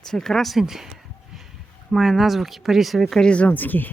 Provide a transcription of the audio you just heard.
Цей красень має назву кипарисовик аризонський.